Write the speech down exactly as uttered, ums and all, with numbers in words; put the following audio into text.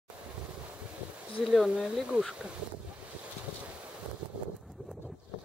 Зеленая лягушка.